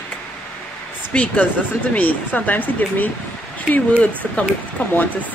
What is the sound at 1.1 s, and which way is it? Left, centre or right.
Speech, centre.